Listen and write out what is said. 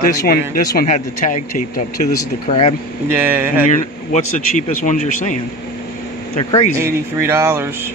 This one had the tag taped up too. This is the crab. Yeah. And what's the cheapest ones you're seeing? They're crazy. $83.